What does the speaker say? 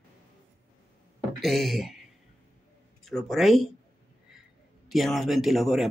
Por ahí. Tiene unos ventiladores.